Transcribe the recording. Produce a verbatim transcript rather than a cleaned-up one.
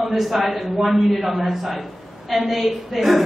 On this side and one unit on that side. And they, they have